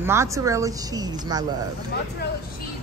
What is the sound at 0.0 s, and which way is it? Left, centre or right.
Speech, centre.